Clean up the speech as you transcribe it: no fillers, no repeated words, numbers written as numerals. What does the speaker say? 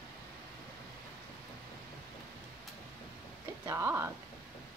Good dog.